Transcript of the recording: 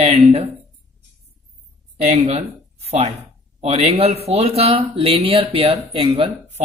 And angle 5 और angle 4 का linear pair angle.